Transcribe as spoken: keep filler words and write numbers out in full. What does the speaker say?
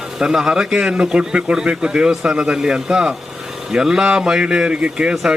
ತನ್ನ ಹರಕೆಯನ್ನು ಕೊಡ್ಬೇಕು ಕೊಡಬೇಕು ದೇವಸ್ಥಾನದಲ್ಲಿ ಅಂತ ಎಲ್ಲ ಮಹಿಳೆಯರಿಗೆ K S R.